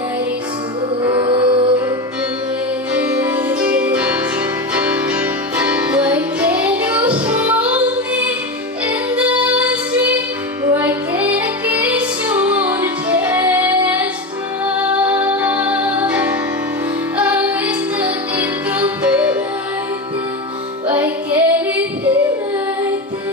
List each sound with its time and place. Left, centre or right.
1.0 s music: centre
2.9 s music: centre
21.0 s music: centre